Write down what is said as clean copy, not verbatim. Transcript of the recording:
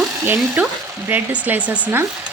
8 bread ಸ್ಲೈಸಸ್ನ.